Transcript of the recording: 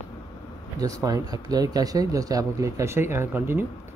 Just find a clear cache, just tap on clear cache and continue.